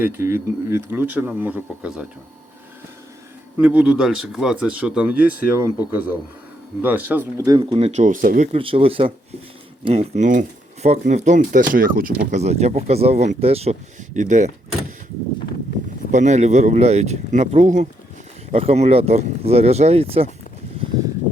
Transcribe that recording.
Відключено, можу показати вам. Не буду далі клацати, що там є, я вам показав. Да, зараз в будинку нічого, все виключилося. Ну, факт не в тому, те, що я хочу показати. Я показав вам те, що йде. Панелі виробляють напругу, акумулятор заряджається.